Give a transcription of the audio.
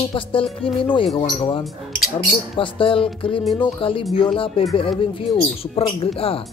Pastel Crimino ya kawan-kawan. Arbuk pastel Crimino kali biola PB Ewing View Super Grade A.